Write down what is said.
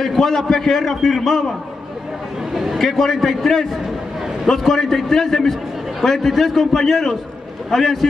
El cual la PGR afirmaba que los 43 de mis 43 compañeros habían sido.